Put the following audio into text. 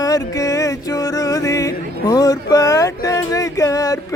சுருதி முற்பட்டது.